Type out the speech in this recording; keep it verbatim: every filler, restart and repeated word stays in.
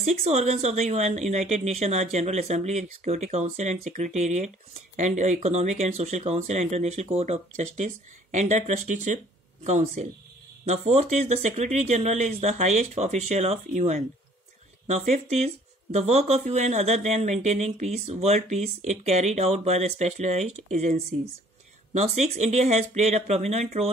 Six organs of the U N United Nations are General Assembly, Security Council and Secretariat, and Economic and Social Council, International Court of Justice, and the Trusteeship Council. Now fourth is the Secretary General is the highest official of U N. Now fifth is the work of U N other than maintaining peace, world peace, it carried out by the specialized agencies. Now six, India has played a prominent role.